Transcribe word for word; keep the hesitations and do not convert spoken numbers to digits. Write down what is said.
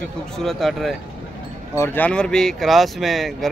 खूबसूरत अडर है और जानवर भी क्रॉस में।